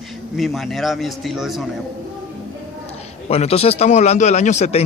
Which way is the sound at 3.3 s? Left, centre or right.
Left.